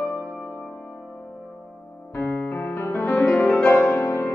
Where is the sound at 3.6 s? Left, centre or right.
Left.